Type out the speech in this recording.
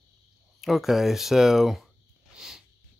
Okay, so